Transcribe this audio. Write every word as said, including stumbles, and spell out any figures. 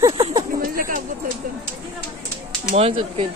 Di man siya kaabot na to. Mahal sad kay.